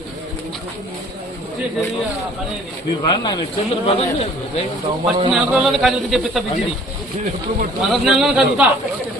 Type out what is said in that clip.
మీరు రండి, ఆయన వచ్చేందుకు పదండి. ఫస్ట్ నెల రోజుల్లోనే కదులుతూ తెప్పిస్తా బిజ్జిది. మొదటి నెలలోనే కదులుతా.